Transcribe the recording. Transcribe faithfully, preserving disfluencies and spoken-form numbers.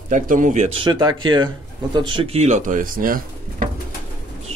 Tak to mówię, trzy takie, no to trzy kilo to jest, nie?